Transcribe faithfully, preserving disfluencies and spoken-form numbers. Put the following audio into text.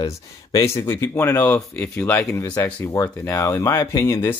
Basically, people wanna know if, if you like it and if it's actually worth it. Now, in my opinion, this